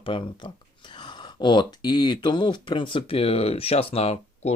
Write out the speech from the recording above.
Напевно, так. От, і тому, в принципі, зараз на